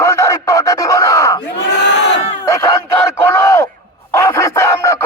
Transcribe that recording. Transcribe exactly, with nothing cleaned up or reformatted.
দখলদারিত্ব হতে দিব না। এখানকার কোন অফিসে আমরা।